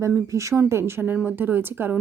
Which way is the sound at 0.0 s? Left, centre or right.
Right.